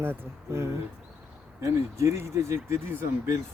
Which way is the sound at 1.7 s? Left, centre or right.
Right.